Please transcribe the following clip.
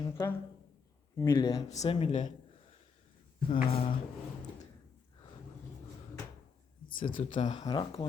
Міле, все міле. Це тут раковина.